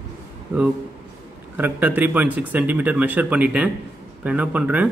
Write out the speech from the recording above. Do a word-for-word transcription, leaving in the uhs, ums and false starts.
So கரெக்டாக three point six centimetre measure பண்ணிட்டேன். இப்போ என்ன பண்ணுறேன்?